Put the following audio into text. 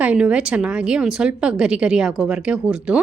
ಚೆನ್ನಾಗಿ ಒಂದು ಸ್ವಲ್ಪ ಗರಿ ಗರಿ ಆಗೋವರೆಗೆ ಹುರಿದು.